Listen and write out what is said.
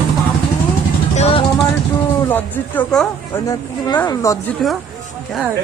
তো আমার একটু লজ্জিত কি বলে লজ্জিত, হ্যাঁ।